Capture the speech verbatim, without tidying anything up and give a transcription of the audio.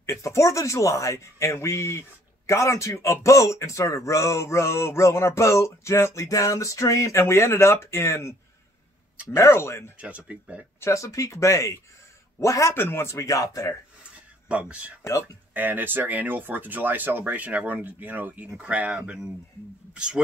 It's the fourth of July, and we got onto a boat and started row, row, rowing our boat gently down the stream, and we ended up in Maryland. Chesapeake Bay. Chesapeake Bay. What happened once we got there? Bugs. Yep. And it's their annual fourth of July celebration. Everyone, you know, eating crab and swimming.